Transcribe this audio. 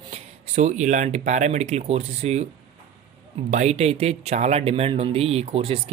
So ఇలాంటి paramedical courses బయట అయితే చాలా డిమాండ్ ఉంది ఈ కోర్సెస్కి.